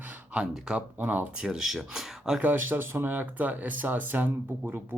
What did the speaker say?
Handikap 16 yarışı. Arkadaşlar, son ayakta esasen bu grubu